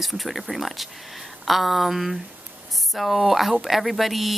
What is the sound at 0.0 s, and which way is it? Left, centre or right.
Speech, centre.